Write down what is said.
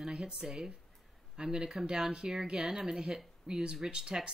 And I hit save. I'm going to come down here again. I'm going to hit use rich text.